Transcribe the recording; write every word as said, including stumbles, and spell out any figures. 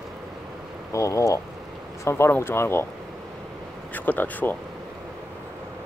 먹어 먹어. 손 빨아먹지 말고. 춥겠다 추워.